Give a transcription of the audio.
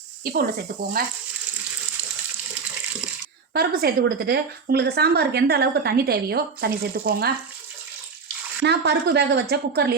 இப்போ உள்ள சேர்த்துக்கோங்க. பருப்பு சேர்த்து கொடுத்துட்டு உங்களுக்கு சாம்பாருக்கு எந்த அளவுக்கு தண்ணி தேவையோ தண்ணி சேர்த்துக்கோங்க. நான் பருப்பு வேக வச்ச குக்கர்லேயே.